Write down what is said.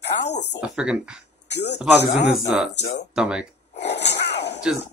Powerful. The fog is in his stomach. Just.